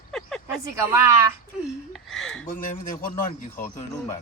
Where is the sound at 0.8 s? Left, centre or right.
Centre.